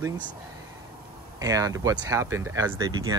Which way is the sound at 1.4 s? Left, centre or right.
Centre.